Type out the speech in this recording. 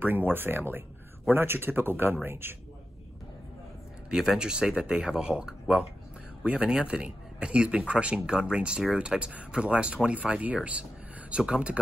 Bring more family. We're not your typical gun range. The Avengers say that they have a Hulk. Well, we have an Anthony, and he's been crushing gun range stereotypes for the last 25 years. So come to